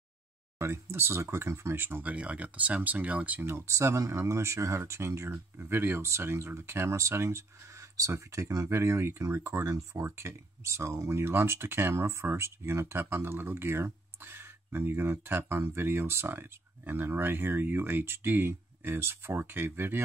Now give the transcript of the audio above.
Everybody, this is a quick informational video. I got the Samsung Galaxy Note 7 and I'm going to show you how to change your video settings or the camera settings. So if you're taking a video, you can record in 4K. So when you launch the camera first, you're going to tap on the little gear, then you're going to tap on video size. And then right here, UHD is 4K video.